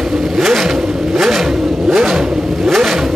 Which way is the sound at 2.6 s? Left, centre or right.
Centre.